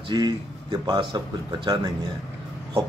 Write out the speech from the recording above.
जी के पास सब कुछ बचा नहीं है और।